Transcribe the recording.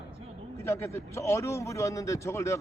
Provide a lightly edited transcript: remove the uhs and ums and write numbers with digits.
그지 않겠어요? 저 어려운 볼이 왔는데 저걸 내가.